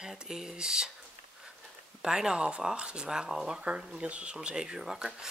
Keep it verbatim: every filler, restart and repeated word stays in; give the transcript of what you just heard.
Het is bijna half acht. We waren al wakker. Niels was om zeven uur wakker.